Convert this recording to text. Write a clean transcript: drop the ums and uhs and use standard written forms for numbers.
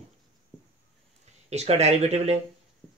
इसका डेरिवेटिव लें।